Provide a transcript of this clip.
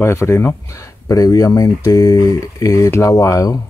De freno previamente lavado.